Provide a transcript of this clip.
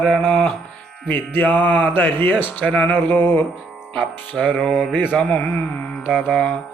വിദ്യാധര്യശ്ച നനൃതോർ അപ്സരോപി സമം തഥാ.